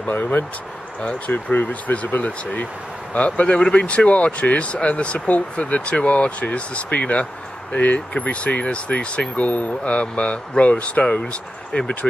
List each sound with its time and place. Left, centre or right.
0.1 s speech: left
3.2 s speech: left
3.4 s speech: left